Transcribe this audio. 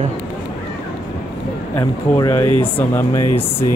Emporia is an amazing